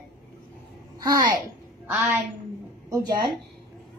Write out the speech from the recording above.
Hi, I'm Ujan.